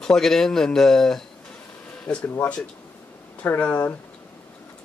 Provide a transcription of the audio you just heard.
Plug it in and you guys can watch it turn on.